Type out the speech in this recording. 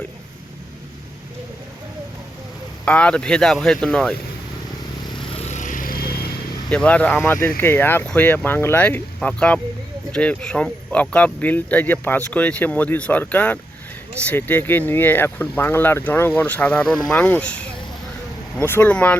আর ভেদাভেদ নয়। এবার আমাদেরকে এক হয়ে বাংলায় ওয়াকফ বিলটা যে পাস করেছে মোদী সরকার, সেটাকে নিয়ে এখন বাংলার জনগণ, সাধারণ মানুষ, মুসলমান।